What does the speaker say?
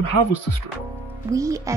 Have a sister. We